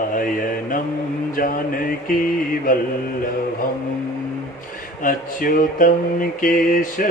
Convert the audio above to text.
जानकीवल्लभम्। अच्युतं।